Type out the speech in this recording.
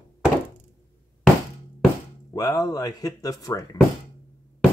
Well, I hit the frame.